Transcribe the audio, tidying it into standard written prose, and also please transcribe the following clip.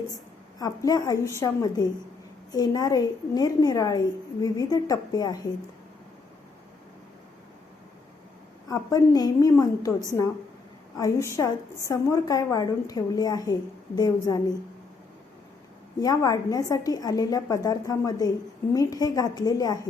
आपल्या आयुष्यामध्ये येणारे निरनिराळे विविध टप्पे आहेत. आपण नेहमी म्हणतोच ना, आयुष्यात समोर काय वाढून ठेवले आहे देव जाणे. या वाढण्यासाठी आलेल्या पदार्थामध्ये मीठ हे घातलेले आहे.